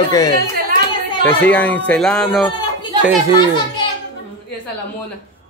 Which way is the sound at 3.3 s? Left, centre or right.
Centre.